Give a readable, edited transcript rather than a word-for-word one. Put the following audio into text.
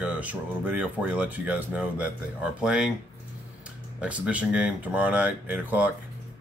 A short little video for you, let you guys know that they are playing exhibition game tomorrow night, 8 o'clock.